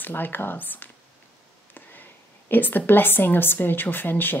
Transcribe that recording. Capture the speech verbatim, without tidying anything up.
Like ours. It's the blessing of spiritual friendship.